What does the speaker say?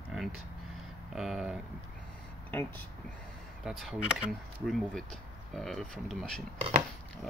And that's how you can remove it from the machine.